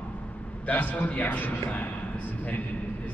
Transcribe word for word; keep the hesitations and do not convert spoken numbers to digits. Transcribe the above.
That's what the action plan is intended.